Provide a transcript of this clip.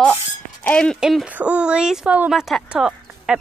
And please follow my TikTok.